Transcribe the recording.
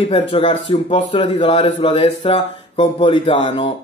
Per giocarsi un posto da titolare sulla destra con Politano.